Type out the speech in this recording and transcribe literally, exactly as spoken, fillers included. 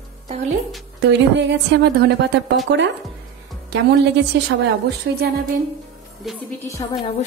তাহলে তৈরি হয়ে গেছে আমার ধনেপাতার পকোড়া। কেমন লেগেছে সবাই অবশ্যই জানাবেন। রেসিপিটি সবাই অবশ্যই।